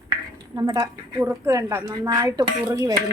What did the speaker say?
നമ്മുടെ കുറുക്ക് കണ്ട നന്നായിട്ട് കുറുകി വരുന്നു.